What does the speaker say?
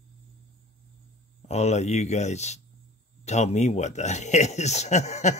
I'll let you guys tell me what that is.